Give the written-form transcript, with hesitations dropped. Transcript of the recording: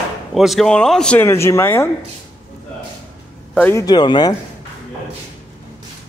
What's going on, Synergy Man? What's up? How you doing, man? Good.